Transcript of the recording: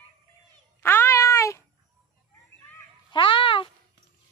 আয় আয়। হ্যাঁ।